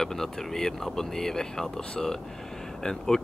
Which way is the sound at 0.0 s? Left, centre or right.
Centre.